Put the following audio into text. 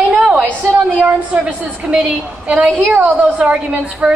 I know, I sit on the Armed Services Committee and I hear all those arguments.